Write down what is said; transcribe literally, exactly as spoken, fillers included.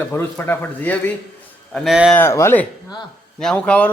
ભરૂચ ફટાફટ જઈ આવી. અને વાલી, હા. ત્યાં હું ખાવાનું?